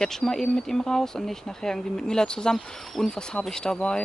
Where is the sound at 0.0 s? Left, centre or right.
Centre.